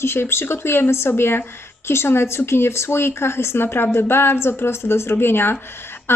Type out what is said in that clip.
Dzisiaj przygotujemy sobie kiszone cukinie w słoikach. Jest to naprawdę bardzo proste do zrobienia.